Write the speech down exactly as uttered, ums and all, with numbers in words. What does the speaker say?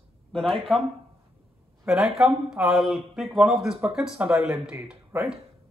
Then I come. When I come, I'll pick one of these buckets and I will empty it, right?